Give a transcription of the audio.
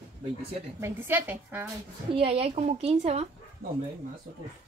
27. 27. Ah, 27. Y ahí hay como 15, ¿va? No, hombre, hay más otros.